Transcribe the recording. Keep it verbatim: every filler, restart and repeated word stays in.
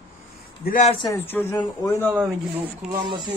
Dilerseniz çocuğun oyun alanı gibi kullanmasını